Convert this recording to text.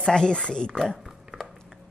Essa receita.